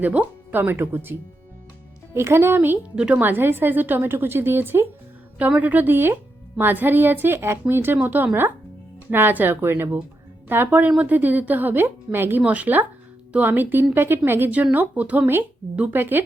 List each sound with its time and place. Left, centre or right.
0.0 s speech: right
2.1 s a woman's voice: right
2.9 s a woman's voice: centre
3.2 s a woman's voice: right
5.4 s a woman's voice: right